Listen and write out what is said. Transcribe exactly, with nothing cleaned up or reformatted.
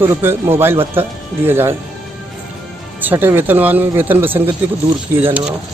रुपये मोबाइल भत्ता दिया जाए। छठे वेतनमान में वेतन विसंगति को दूर किए जाने।